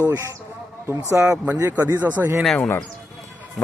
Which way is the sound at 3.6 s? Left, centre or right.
Centre.